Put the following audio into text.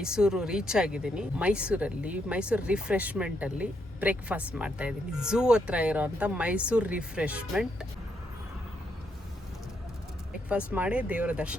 Mysuru reach ಆಗಿದ್ದೀನಿ. ಮೈಸೂರಲ್ಲಿ Mysuru ರಿಫ್ರೆಶ್ಮೆಂಟಲ್ಲಿ breakfast ಮಾಡ್ತಾ ಇದ್ದೀನಿ. ಝೂ ಹತ್ರ ಇರೋವಂಥ ಮೈಸೂರು ರಿಫ್ರೆಶ್ಮೆಂಟ್. ಬ್ರೇಕ್ಫಾಸ್ಟ್ ಮಾಡಿ ದೇವರ ದರ್ಶನ.